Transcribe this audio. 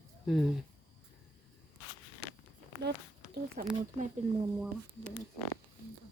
อืม แล้วโทรศัพท์หนูทำไมเป็นมัวมัวๆวะเดี๋ยวนะสิ